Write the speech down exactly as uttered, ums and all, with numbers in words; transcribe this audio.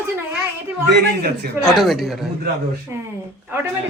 বেরিয়ে যাচ্ছে। অটোমেটিক। মুদ্রা দোষ। হ্যাঁ, অটোমেটিক।